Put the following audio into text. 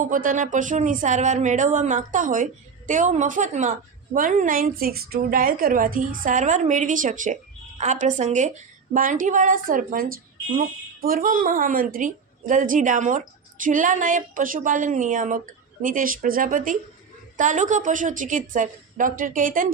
પોતાના પશુની સારવાર મેળવવા માંગતા હોય તેઓ મફતમાં 1962 ડાયલ કરવાથી સારવાર મેળવી શકશે. આ પ્રસંગે બાંઠીવાડા સરપંચ, પૂર્વ મહામંત્રી ગલજી ડામોર, જિલ્લા નાયબ પશુપાલન નિયામક નિતેશ પ્રજાપતિ, તાલુકા પશુ ચિકિત્સક ડૉક્ટર કેતન.